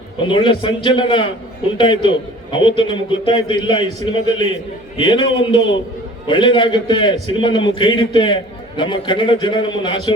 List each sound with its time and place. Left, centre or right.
0.3 s a man's voice: left
4.9 s a man's voice: left